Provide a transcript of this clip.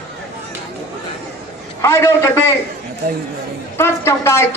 Hai đội chuẩn bị. Các trọng tài.